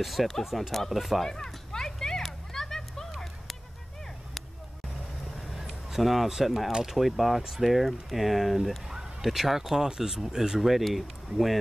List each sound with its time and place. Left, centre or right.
0.0 s speech: centre
1.2 s a sound: centre
5.5 s a sound: centre
6.7 s speech: centre
7.0 s speech: centre
10.7 s speech: centre